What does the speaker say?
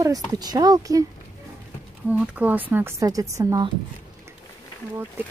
Стучалки. Вот классная, кстати, цена. Вот.